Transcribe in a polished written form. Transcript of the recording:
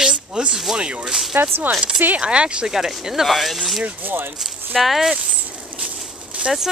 Well, this is one of yours. That's one. See, I actually got it in the box. All right, and then here's one. That's